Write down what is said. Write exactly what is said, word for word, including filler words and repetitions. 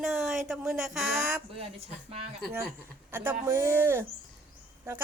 หน่อยตบมือนะครับ เบื่อได้ชัดมากอะ เนาะอ่ะตบมือ น้อง